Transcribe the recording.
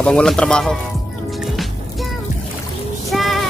Habang walang trabaho.